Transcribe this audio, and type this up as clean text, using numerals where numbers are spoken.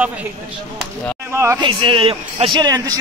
صافي حيد داكشي. ما كيزيد عليهم. هادشي اللي عنده.